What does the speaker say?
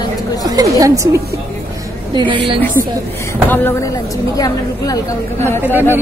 Lunch नहीं, dinner lunch हम लोगों ने लंच भी नहीं किया, हमने बिल्कुल हल्का हल्का खाया था।